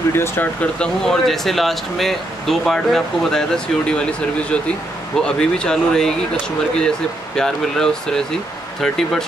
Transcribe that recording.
Video start करता हूँ। और जैसे लास्ट में दो पार्ट में आपको बताया था, COD वाली सर्विस जो थी वो अभी भी चालू रहेगी। कस्टमर के जैसे प्यार मिल रहा है उस तरह से 30%